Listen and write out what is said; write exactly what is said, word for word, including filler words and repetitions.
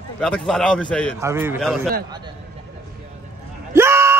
يعطيك الصحة والعافية سيد. حبيبي حبيبي.